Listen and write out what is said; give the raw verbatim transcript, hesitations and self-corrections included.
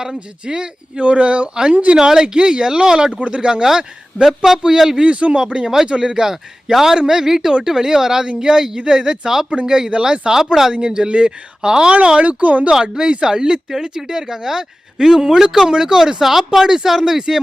ஆரம்பிச்சிச்சு. ஒரு அஞ்சு நாளைக்கு எல்லோ அலர்ட் கொடுத்துருக்காங்க. வெப்ப புயல் வீசும் அப்படிங்கிற மாதிரி சொல்லியிருக்காங்க. யாருமே வீட்டை விட்டு வெளியே வராதீங்க, இதை இதை சாப்பிடுங்க, இதெல்லாம் சாப்பிடாதீங்கன்னு சொல்லி ஆள் ஆளுக்கும் வந்து அட்வைஸ் அள்ளி தெளிச்சுக்கிட்டே இருக்காங்க. இது முழுக்க முழுக்க ஒரு சாப்பாடு சார்ந்த விஷயம்.